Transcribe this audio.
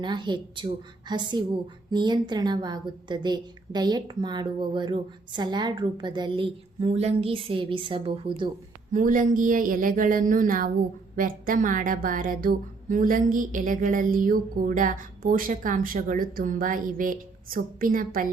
ಹೆಚ್ಚು, ಹಸಿವು ನಿಯಂತ್ರಣವಾಗುತ್ತದೆ. ಡಯಟ್ ಮಾಡುವವರು ಸಲಾಡ್ ರೂಪದಲ್ಲಿ ಮೂಲಂಗಿ ಸೇವಿಸಬಹುದು. ಮೂಲಂಗಿಯ ಎಲೆಗಳನ್ನು ನಾವು ವ್ಯರ್ಥ ಮಾಡಬಾರದು. ಮೂಲಂಗಿ ಎಲೆಗಳಲ್ಲಿಯೂ ಕೂಡ ಪೋಷಕಾಂಶಗಳು ತುಂಬ ಇವೆ. ಸೊಪ್ಪಿನ ಪಲ್ಯ.